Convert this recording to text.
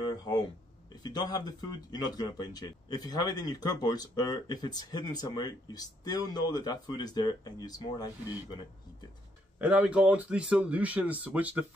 Home. If you don't have the food, you're not gonna pinch it. If you have it in your cupboards or if it's hidden somewhere, you still know that that food is there and it's more likely you're gonna eat it. And now we go on to the solutions, which the